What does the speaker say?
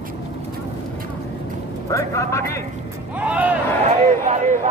Baik, selamat pagi.